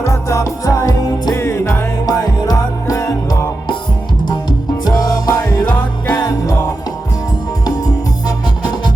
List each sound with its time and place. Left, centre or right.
0.0 s music: left
1.3 s music: left
4.3 s music: left
8.6 s music: left